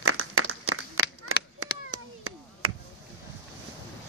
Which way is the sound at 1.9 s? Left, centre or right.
Right.